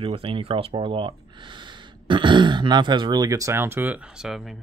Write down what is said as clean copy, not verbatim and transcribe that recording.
Do with any crossbar lock. Knife has a really good sound to it, so I mean,